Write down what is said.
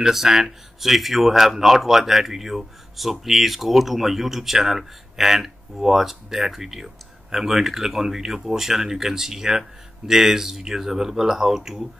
Understand. So if you have not watched that video, so please go to my YouTube channel and watch that video. I'm going to click on video portion and you can see here there is videos available how to